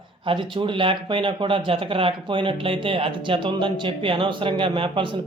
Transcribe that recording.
అది చూడు లేకపోయినా కూడా జతకు రాకపోయినట్లయితే అది జత ఉందని చెప్పి అనవసరంగా మేపాల్సిన.